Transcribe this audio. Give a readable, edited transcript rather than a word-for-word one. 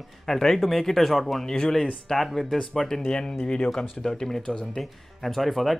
I'll try to make it a short one. Usually I start with this, but in the end the video comes to 30 minutes or something. I'm sorry for that.